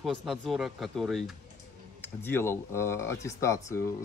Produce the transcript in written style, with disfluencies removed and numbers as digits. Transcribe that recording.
Госнадзора, который делал аттестацию.